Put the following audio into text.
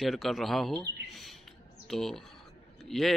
Share कर रहा हूँ। तो ये।